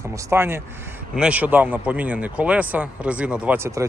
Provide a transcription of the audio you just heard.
Стані. Нещодавно поміняні колеса, резина 23.